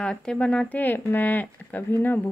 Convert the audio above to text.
बनाते बनाते मैं कभी ना।